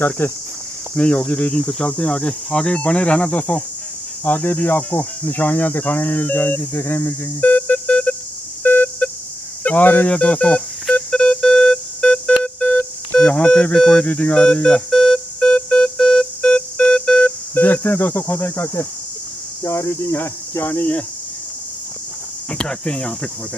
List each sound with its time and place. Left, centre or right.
0.2 s speech: left
0.9 s speech: left
1.6 s speech: centre
3.3 s speech: left
6.7 s music: left
9.6 s speech: left
10.1 s speech: left
10.9 s music: centre
17.6 s speech: left
18.6 s speech: left
19.6 s speech: left
22.5 s speech: centre